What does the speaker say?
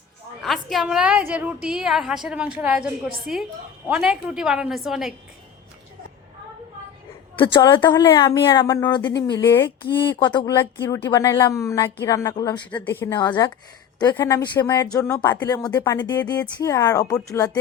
আজকে আমরা এই যে রুটি আর হাঁসের মাংসের আয়োজন করছি। অনেক রুটি বানানো হয়েছে, অনেক। তো চলো তাহলে আমি আর আমার ননদিনী মিলে কি কতগুলা কি রুটি বানাইলাম না কি রান্না করলাম সেটা দেখে নেওয়া যাক। তো এখানে আমি সেমাইয়ের জন্য পাতিলের মধ্যে পানি দিয়ে দিয়েছি, আর অপর চুলাতে।